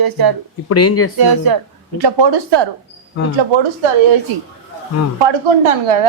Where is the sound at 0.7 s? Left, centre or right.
Left.